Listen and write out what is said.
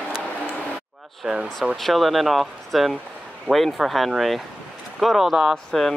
Question. So we're chilling in Austin, waiting for Henry. Good old Austin.